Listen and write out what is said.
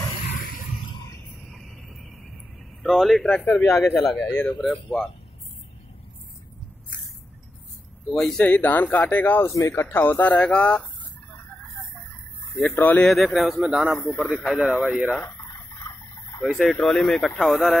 Trolley tractor भी आगे चला गया, ये देख रहे हैं पुआल। तो वैसे ही धान काटेगा, उसमें इकट्ठा होता रहेगा। ये ट्रॉली है, देख रहे हैं, उसमें धान आपको ऊपर दिखाई दे रहा होगा, ये रहा। वैसे ही ट्रॉली में इकट्ठा होता रहेगा।